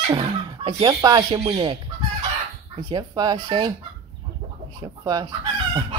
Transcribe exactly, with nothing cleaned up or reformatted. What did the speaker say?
Aqui é fácil, hein, boneca? Aqui é fácil, hein? Aqui é fácil.